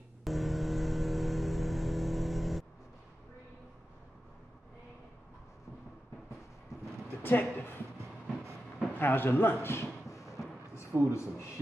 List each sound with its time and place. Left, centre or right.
0.2 s vehicle: centre
7.2 s a woman's voice: left
8.9 s speech: left
10.0 s a sound: left
10.9 s a man's voice: right